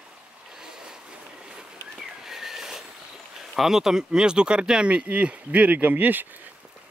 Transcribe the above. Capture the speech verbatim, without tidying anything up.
А оно там между корнями и берегом есть?